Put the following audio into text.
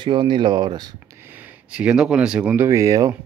Y lavadoras. Siguiendo con el segundo video.